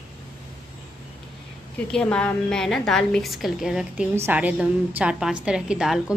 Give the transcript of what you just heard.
क्योंकि मैं ना दाल मिक्स करके रखती हूँ, सारे 4-5 तरह की दाल को।